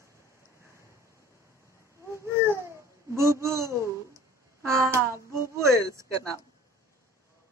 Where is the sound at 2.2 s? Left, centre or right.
Right.